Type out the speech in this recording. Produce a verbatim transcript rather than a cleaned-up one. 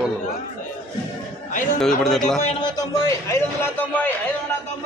ఐదు వందల ఎనభై తొంభై, ఐదు వందల తొంభై, ఐదు వందల తొంభై.